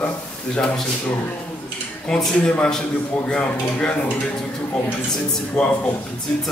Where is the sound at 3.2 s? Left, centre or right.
Left.